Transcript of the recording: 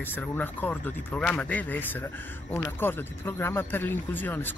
Essere un accordo di programma, deve essere un accordo di programma per l'inclusione.